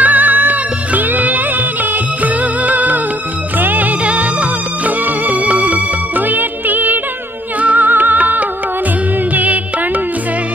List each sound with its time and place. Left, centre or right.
0.0 s music: right